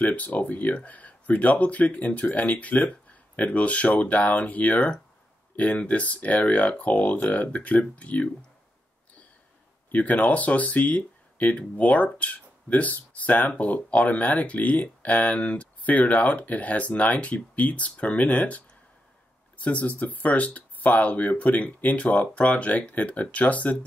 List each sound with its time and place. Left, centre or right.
0.0 s speech: left
9.8 s speech: left